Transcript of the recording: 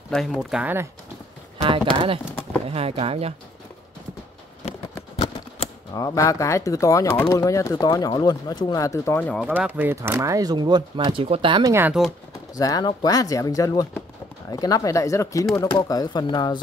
Đây một cái này, hai cái này, đấy, hai cái nhá. Đó, ba cái từ to nhỏ luôn các nhá, từ to nhỏ luôn. Nói chung là từ to nhỏ các bác về thoải mái dùng luôn, mà chỉ có 80.000 thôi. Giá nó quá rẻ bình dân luôn. Đấy, cái nắp này đậy rất là kín luôn, nó có cả cái phần.